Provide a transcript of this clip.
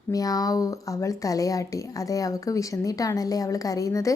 മ്യാവൂ. അവൾ തലയാട്ടി. അതെ, അവൾക്ക് വിശന്നിട്ടാണല്ലേ അവൾ കരയുന്നത്.